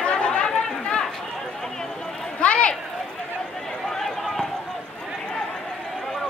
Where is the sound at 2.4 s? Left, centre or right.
Left.